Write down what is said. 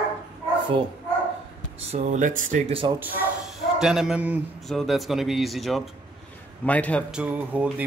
4. So let's take this out. 10 mm, so that's going to be easy job. Might have to hold the